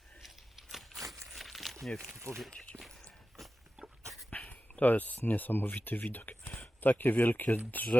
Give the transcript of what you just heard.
Nie chcę powiedzieć. To jest niesamowity widok. Takie wielkie drzewo.